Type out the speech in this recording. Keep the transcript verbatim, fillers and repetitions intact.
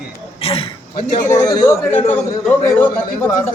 ఎందుకు లో గ్రేడ్ అంటే లో grade thirty percent.